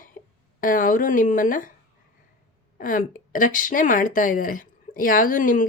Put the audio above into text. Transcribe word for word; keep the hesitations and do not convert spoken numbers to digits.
ಅವರು ನಿಮ್ಮನ್ನು ರಕ್ಷಣೆ ಮಾಡ್ತಾ ಇದ್ದಾರೆ. ಯಾವುದು ನಿಮಗೆ.